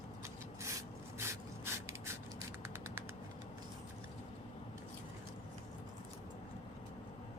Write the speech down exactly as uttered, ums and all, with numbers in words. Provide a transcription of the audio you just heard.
(no speech)